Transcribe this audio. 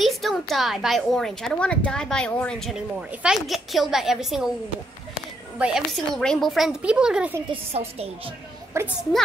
Please don't die by orange. I don't want to die by orange anymore. If I get killed by every single rainbow friend, people are gonna think this is so staged. But it's not.